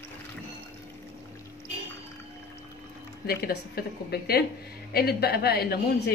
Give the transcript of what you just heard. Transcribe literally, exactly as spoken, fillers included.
ده كده صفيت الكوبايتين. قلت بقى بقى الليمون زي.